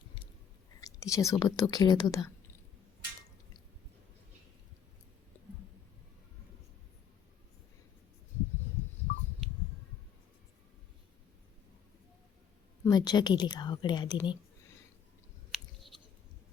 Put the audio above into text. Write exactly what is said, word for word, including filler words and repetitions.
तिच्यासोबत तो खेळत होता. मज्जा केली गावाकडे आधीने.